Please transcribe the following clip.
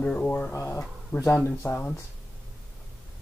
Or resounding silence.